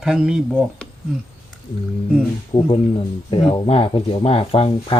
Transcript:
ทางนี้บ่ ผู้เพิ่นนั่นไปเอามาเพิ่นสิเอามาฟังพ